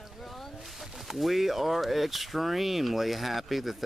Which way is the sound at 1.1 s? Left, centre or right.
Centre.